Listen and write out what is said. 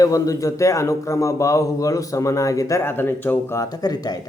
ಒಂದು ಜೊತೆ ಅನುಕ್ರಮ ಬಾಹುಗಳು ಸಮನಾಗಿದ್ದರೆ ಅದನ್ನು ಚೌಕ ಅಂತ ಕರಿತಾ ಇದ್ದಾರೆ.